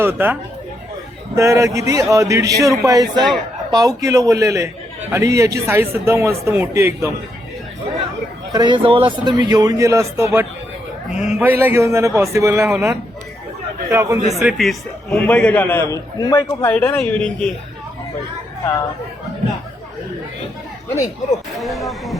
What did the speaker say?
होता. तर किती, 150 रुपयाचा पाव किलो बोललेले आणि याची साईज सुद्धा मस्त मोठी आहे एकदम. तर हे जवळ असतं तर मी घेऊन गेलो असतो, बट मुंबईला घेऊन जाणं पॉसिबल नाही होणार. तर आपण दुसरे पीस. मुंबई का जाना है अभी? मुंबई को फ्लाइट है ना इवनिंग की? हाँ.